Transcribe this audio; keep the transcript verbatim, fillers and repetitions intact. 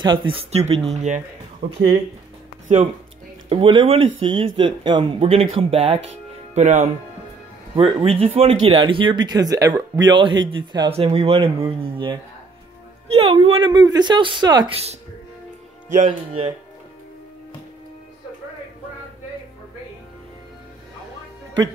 House is stupid, Nina. Okay? So, what I want to say is that, um, we're gonna come back, but, um, we're, we just want to get out of here because ever, we all hate this house and we want to move, Nina. Yeah, we want to move. This house sucks. Yeah, yeah. It's a very proud day for me. I want to But